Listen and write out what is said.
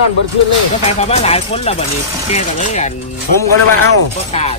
อนเบิดคืนเลย ก็ไปเขามาหลายคนแล้วบัดนี้แกก็เลยอัน ผมก็เลยว่าเอ้า บ่กล้า